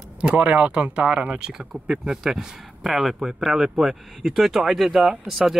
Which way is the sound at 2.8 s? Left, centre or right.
Centre.